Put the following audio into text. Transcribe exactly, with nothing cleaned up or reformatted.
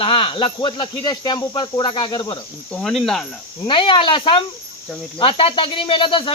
હા, લખવું હોય તો લખી દે સ્ટેમ્પ ઉપર, કોરા કાગળ પર. તો હની ના હાલે. નહીં હાલે સમ. ચમ એટલે? અત્યારે તગડી મેલો તો.